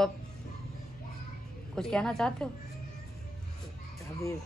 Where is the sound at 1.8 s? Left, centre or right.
Centre.